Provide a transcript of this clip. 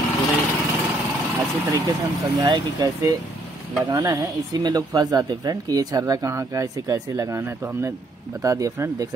पूरे अच्छे तरीके से हम समझाए कि कैसे लगाना है। इसी में लोग फंस जाते हैं फ्रेंड कि ये छर्रा कहाँ का है, इसे कैसे लगाना है, तो हमने बता दिया फ्रेंड। देख।